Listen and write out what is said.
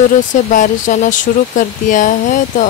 जोरों से बारिश आना शुरू कर दिया है। तो।